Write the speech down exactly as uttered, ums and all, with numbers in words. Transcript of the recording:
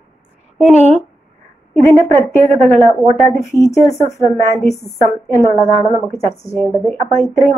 ഇനി ഇതിന്റെ പ്രത്യേകതകൾ, what are the features of Romanticism എന്നുള്ളതാണ് നമുക്ക് ചർച്ച ചെയ്യേണ്ടത്. അപ്പൊ ഇത്രയും.